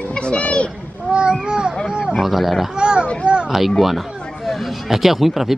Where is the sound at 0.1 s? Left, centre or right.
Left.